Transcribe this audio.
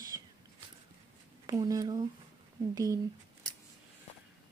15 দিন।